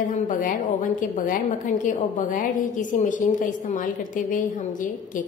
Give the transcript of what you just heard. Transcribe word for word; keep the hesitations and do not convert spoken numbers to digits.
हम बगैर ओवन के, बगैर मक्खन के और बगैर ही किसी मशीन का इस्तेमाल करते हुए हम ये केक।